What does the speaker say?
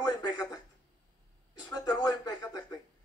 Weyn bay ka tagtay, isbeddel weyn bay ka tagtay.